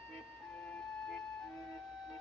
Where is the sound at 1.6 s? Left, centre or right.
Centre.